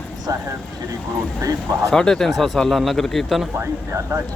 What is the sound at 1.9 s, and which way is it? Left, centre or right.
Speech, centre.